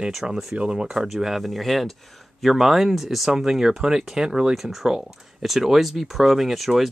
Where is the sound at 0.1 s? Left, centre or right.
Centre.